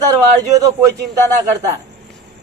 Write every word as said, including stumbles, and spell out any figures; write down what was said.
તાર વાળજો તો કોઈ ચિંતા ના કરતા.